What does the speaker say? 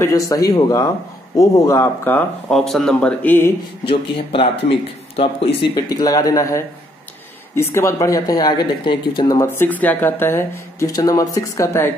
जो सही होगा वो होगा आपका option number A, जो कि है प्राथमिक। तो आपको इसी पे टिक लगा देना है। इसके बाद बढ़ जाते हैं आगे, देखते हैं क्वेश्चन नंबर 6 क्या कहता है। क्वेश्चन नंबर 6 कहता है।